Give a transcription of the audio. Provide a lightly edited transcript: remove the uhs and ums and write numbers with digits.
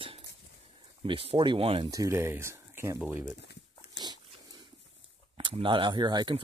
I'll be 41 in 2 days. I can't believe it. I'm not out here hiking.